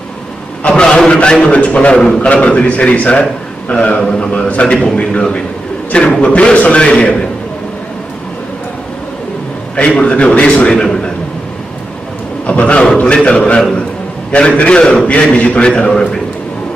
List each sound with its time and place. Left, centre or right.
0.7 s a man's voice: centre
2.0 s a man's voice: centre
2.2 s a man's voice: left
9.8 s a man's voice: left
12.4 s a man's voice: left